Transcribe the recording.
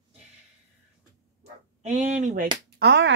Anyway, all right.